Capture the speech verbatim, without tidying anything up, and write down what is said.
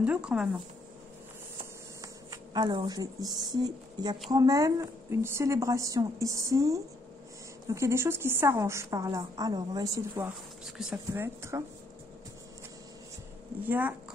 Deux quand même. Alors, j'ai ici, il y a quand même une célébration ici. Donc, il y a des choses qui s'arrangent par là. Alors, on va essayer de voir ce que ça peut être. Il y a